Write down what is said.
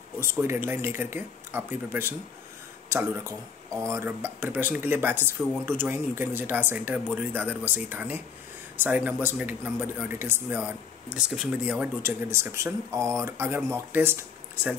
उसको ही डेडलाइन लेकर के अपनी प्रिपरेशन चालू रखो। और प्रिपरेशन के लिए batches if you want to join, you can visit our centre Borivali, Dadar, Vasai, Thane. सारे नंबर्स मैंने नंबर डिटेल्स में डिस्क्रिप्शन में दिया हुआ है, do check the description. और अगर mock test, self